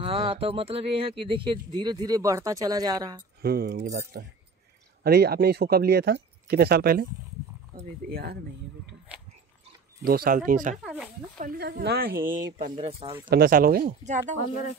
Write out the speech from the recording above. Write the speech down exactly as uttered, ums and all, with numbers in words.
हाँ, तो मतलब ये है कि देखिए धीरे धीरे बढ़ता चला जा रहा। हम्म, ये बात तो है। अरे आपने इसको कब लिया था, कितने साल पहले? अभी याद नहीं है बेटा। दो साल, तीन साल? नहीं, पंद्रह साल। पंद्रह साल हो गए? ज्यादा हो गए।